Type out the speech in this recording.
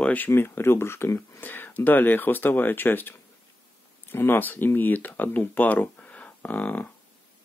Ребрышками. Далее хвостовая часть у нас имеет одну пару.